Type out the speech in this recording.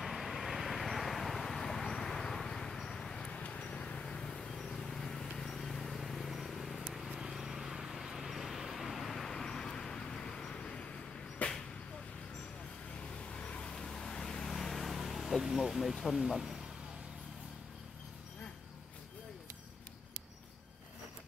Tĭng mô̆ mei čhŭn mơ̆n.